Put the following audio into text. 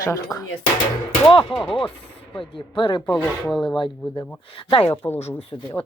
Жарко. Ого, господі, переполох виливати будемо. Дай я положу сюди. От.